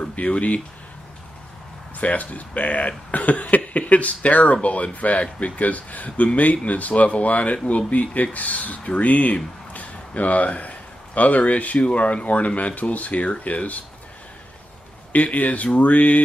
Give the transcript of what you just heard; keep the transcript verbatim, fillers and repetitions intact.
Beauty. Fast is bad. It's terrible, in fact, because the maintenance level on it will be extreme. Uh, other issue on ornamentals here is it is really